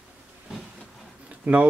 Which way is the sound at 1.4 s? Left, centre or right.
Right.